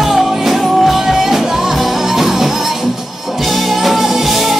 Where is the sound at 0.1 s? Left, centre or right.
Centre.